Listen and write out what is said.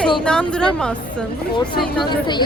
İnandıramazsın. Bunu kimse inandıramaz.